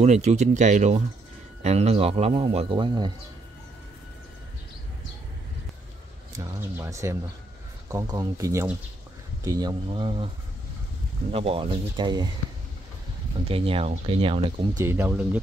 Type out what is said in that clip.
Chuối này chuối chín cây luôn, ăn nó ngọt lắm ông bà cô bác ơi. Đó, ông bà xem rồi, có con kỳ nhông nó bò lên cái cây. Còn cây nhào này cũng trị đau lưng nhức.